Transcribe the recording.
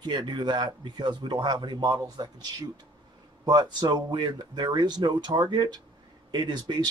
Can't do that because we don't have any models that can shoot. But so when there is no target, it is basically